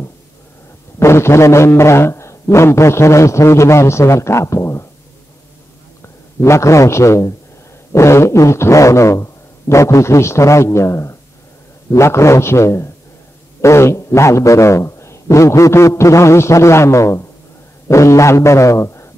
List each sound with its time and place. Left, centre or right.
0.9 s a man's voice: left
6.0 s a man's voice: left